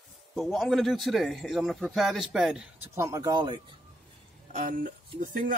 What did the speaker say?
But what I'm going to do today is I'm going to prepare this bed to plant my garlic. And the thing that